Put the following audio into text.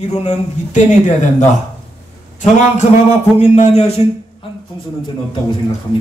이루는 이 댐이 돼야 된다. 저만큼 아마 고민 많이 하신 한 군수는 저는 없다고 생각합니다.